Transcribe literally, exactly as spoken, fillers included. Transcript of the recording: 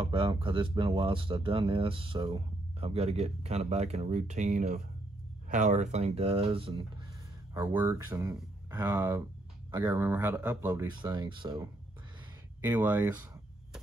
About, because it's been a while since I've done this, so I've got to get kind of back in a routine of how everything does and or works, and how I, I gotta remember how to upload these things. So anyways,